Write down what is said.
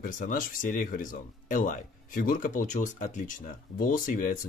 Персонаж в серии Horizon. Элой. Фигурка получилась отличная, волосы являются